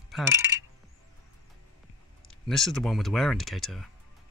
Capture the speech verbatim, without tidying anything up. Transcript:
Pad. And this is the one with the wear indicator.